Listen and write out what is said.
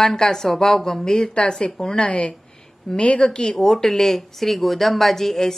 का स्वभाव गंभीरता से पूर्ण है। मेघ की ओट ले श्री गोदम्बा जी।